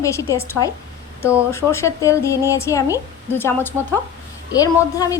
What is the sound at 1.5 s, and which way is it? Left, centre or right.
Speech, centre.